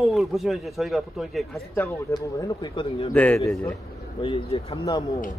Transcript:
보시면 이제 저희가 보통 이렇게 가식 작업을 대부분 해놓고 있거든요. 네, 네, 네. 뭐 이제 감나무,